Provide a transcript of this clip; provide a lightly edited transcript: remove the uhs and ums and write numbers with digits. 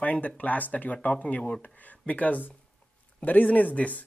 Find the class that you are talking about, because the reason is this.